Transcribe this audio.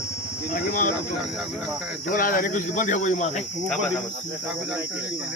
2021 बंद हेगो ई मार।